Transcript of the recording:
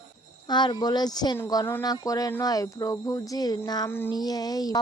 আর বলেছেন, গণনা করে নয়, প্রভুজীর নাম নিয়েই।